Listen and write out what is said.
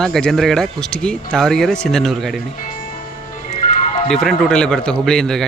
ಗಜೇಂದ್ರಗಡ, ಕುಷ್ಟಗಿ, ತಾವರೆಗೆರೆ, ಸಿಂಧನೂರು ಗಾಡಿ ನೋಡಿ. ಡಿಫ್ರೆಂಟ್ ರೂಟಲ್ಲೇ ಬರುತ್ತೆ ಹುಬ್ಳಿಯಿಂದ.